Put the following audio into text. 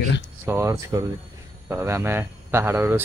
Search କରୁଛି। ତ ଏବେ ଆମେ ପାହାଡ଼ରୁ।